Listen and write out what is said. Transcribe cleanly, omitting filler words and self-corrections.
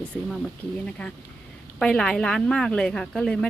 ซื้อมาเมื่อกี้นะคะ ไปหลายร้านมากเลยค่ะ ก็เลยไม่